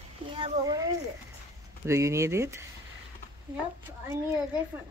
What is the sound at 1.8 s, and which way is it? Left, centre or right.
Speech, centre.